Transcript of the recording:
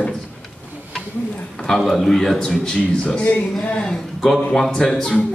Hallelujah to Jesus. Amen. God wanted to.